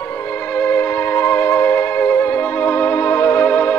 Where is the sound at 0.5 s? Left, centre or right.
Left.